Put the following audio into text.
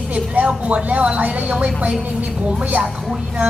40 แล้วบวชแล้วอะไรแล้วยังไม่เป็นอีกนี่ผมไม่อยากคุยนะ